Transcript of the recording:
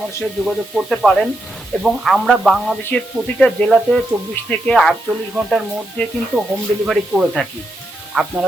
আমাদের সাথে যোগাযোগ করতে পারেন। এবং আমরা বাংলাদেশের প্রতিটা জেলাতে 24 থেকে 48 ঘন্টার মধ্যে কিন্তু হোম ডেলিভারি করে থাকি। আপনারা।